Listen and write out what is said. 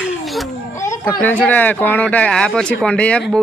ତ ଫ୍ରେଣ୍ଡସ୍, ଗୋଟେ କ'ଣ ଗୋଟେ ଆପ୍ ଅଛି, କଣ୍ଢେଇ ଆପ୍।